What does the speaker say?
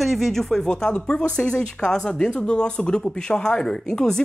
De vídeo foi votado por vocês aí de casa dentro do nosso grupo Pichau Hardware. Inclusive